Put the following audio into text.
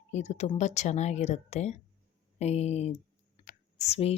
ಇದು ತುಂಬ ಚೆನ್ನಾಗಿರುತ್ತೆ ಈ ಸ್ವೀಟ್.